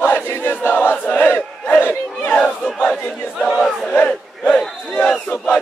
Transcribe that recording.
Не сдаваться, эй, эй, не отступать и не сдаваться, эй, эй, не отступать.